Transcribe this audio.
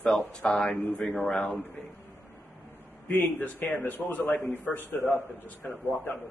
Felt time moving around me. Being this canvas, what was it like when you first stood up and just kind of walked out into